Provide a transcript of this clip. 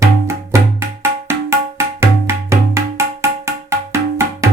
(no speech)